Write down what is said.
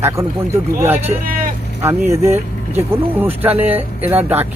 এখন পর্যন্ত ডুবে আছে। আমি এদের যে কোনো অনুষ্ঠানে এরা ডাকে।